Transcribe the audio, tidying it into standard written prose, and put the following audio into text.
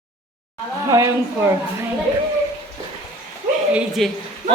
ভয়ঙ্কর। এই যে।